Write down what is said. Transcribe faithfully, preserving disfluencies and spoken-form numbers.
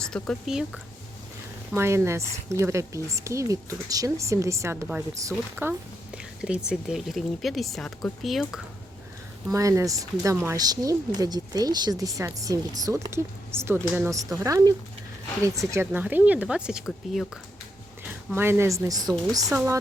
Копійок. Майонез європейський від Турчин сімдесят два відсотки, тридцять дев'ять гривень п'ятдесят копійок. Майонез домашній для дітей шістдесят сім відсотків, сто дев'яносто грамів, тридцять одна гривня двадцять копійок. Майонезний соус салат.